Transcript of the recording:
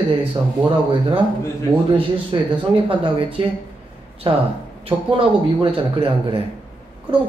대해서 뭐라고 얘들아? 모든 실수에 대해서 성립한다고 했지? 자, 적분하고 미분했잖아. 그래 안 그래? 그럼.